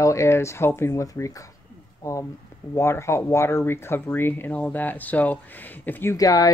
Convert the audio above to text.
As helping with hot water recovery and all that. So if you guys